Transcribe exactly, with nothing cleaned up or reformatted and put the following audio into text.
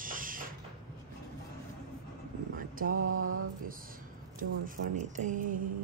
My dog is doing funny things.